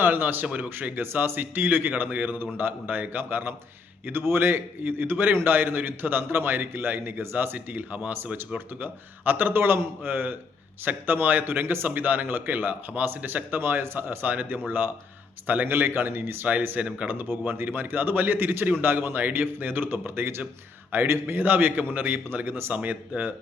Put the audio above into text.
ആൾനാശം ഒരുപക്ഷെ ഗസ സിറ്റിയിലേക്ക് കടന്നു കയറുന്നത് ഉണ്ടായേക്കാം. കാരണം ഇതുവരെ ഉണ്ടായിരുന്ന ഒരു യുദ്ധതന്ത്രമായിരിക്കില്ല ഇനി ഗസ സിറ്റിയിൽ ഹമാസ് വെച്ച് പുലർത്തുക. അത്രത്തോളം ശക്തമായ തുരങ്ക സംവിധാനങ്ങളൊക്കെയുള്ള ഹമാസിന്റെ ശക്തമായ സാന്നിധ്യമുള്ള സ്ഥലങ്ങളിലേക്കാണ് ഇനി ഇസ്രായേലി സൈന്യം കടന്നു പോകുവാൻ തീരുമാനിക്കുന്നത്. അത് വലിയ തിരിച്ചടി ഉണ്ടാകുമെന്ന് IDF നേതൃത്വം, പ്രത്യേകിച്ച് IDF മേധാവിയൊക്കെ മുന്നറിയിപ്പ് നൽകുന്ന സമയത്ത്.